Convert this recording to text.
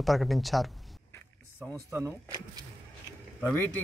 ప్రకటించారు. సంస్థను.